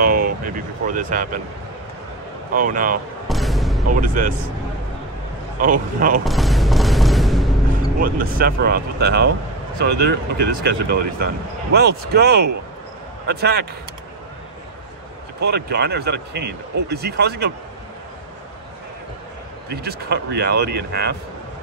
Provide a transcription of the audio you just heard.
Oh, maybe before this happened. Oh no. Oh, what is this? Oh no. What in the Sephiroth? What the hell? So there, okay, this guy's ability's done. Weltz, go! Attack! Did he pull out a gun or is that a cane? Oh, is he causing a... Did he just cut reality in half?